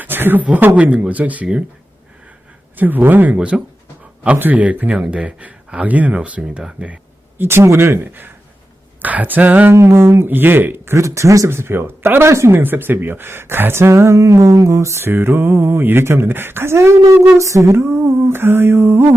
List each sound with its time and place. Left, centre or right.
0.0 s speech: right
2.7 s speech: right
7.4 s speech: right
9.7 s speech: right